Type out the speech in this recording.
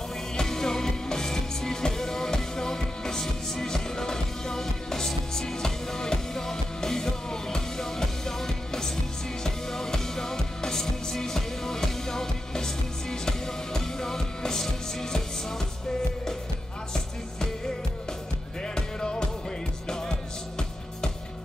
You don't need this disease, you don't need this disease, you don't need this disease, you don't need this disease, you don't need this disease, you don't need this disease, you don't need this disease. If something has to give, then it always does.